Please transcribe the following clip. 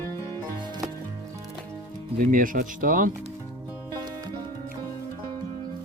Wymieszać to.